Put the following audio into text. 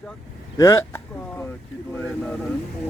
예. 기도의 날은.